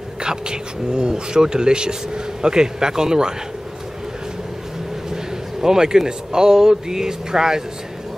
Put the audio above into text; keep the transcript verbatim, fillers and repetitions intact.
Cupcakes, ooh, so delicious. Okay, back on the run. Oh my goodness, all these prizes.